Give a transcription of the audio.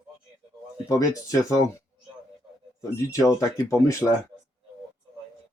I powiedzcie, co sądzicie o takim pomyśle.